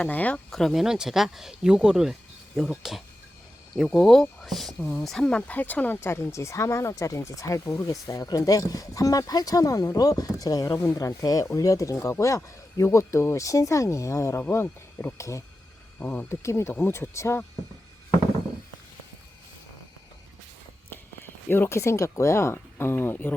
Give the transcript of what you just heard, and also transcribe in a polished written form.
잖아요. 그러면은 제가 요거를 요렇게 요거 38,000원짜리인지 40,000원짜리인지 잘 모르겠어요. 그런데 38,000원으로 제가 여러분들한테 올려드린 거고요. 요것도 신상이에요, 여러분. 이렇게 느낌이 너무 좋죠? 요렇게 생겼고요.